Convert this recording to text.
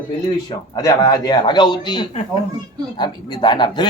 పెళ్లి విషయం అదే అలా, అదే అలాగా అవుద్ది. మీ దాని అర్థం.